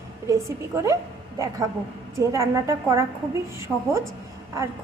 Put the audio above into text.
Recipe করে দেখাবো, যে রান্নাটা করা খুবই সহজ আর।